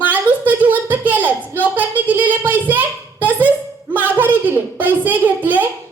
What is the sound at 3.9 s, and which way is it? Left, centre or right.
A woman's voice, right.